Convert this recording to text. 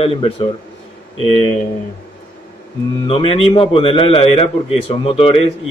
Del inversor. No me animo a poner la heladera porque son motores.